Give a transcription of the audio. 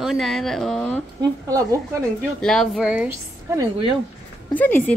Oh, nara oh. Kalabo, kaning cute. Lovers. Kaning kuyaw. Unsa ni sila?